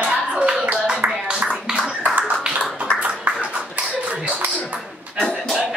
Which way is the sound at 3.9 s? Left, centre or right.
Right.